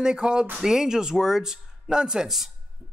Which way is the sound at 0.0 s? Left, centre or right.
Centre.